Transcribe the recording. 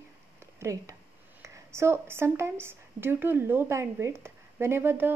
rate. So sometimes due to low bandwidth, whenever the